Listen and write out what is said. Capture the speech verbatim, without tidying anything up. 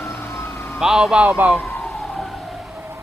เบาเบาเบา